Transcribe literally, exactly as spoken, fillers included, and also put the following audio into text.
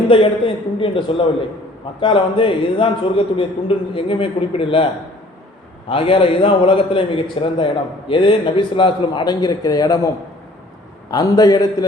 எந்த இடத்தையும் துண்டு என்று சொல்லவில்லை. மக்கால வந்து இதுதான் சொர்க்கத்துடைய துண்டு எங்குமே குறிப்பிடல. ஆகையால இதுதான் உலகத்திலே மிகச் சிறந்த இடம். எது? நபி ஸல்லல்லாஹு அலைஹி வஸல்லம் அடங்கியிருக்கிற இடமும் அந்த இடத்துல.